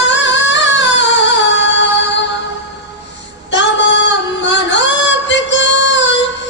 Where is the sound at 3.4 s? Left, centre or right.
Left.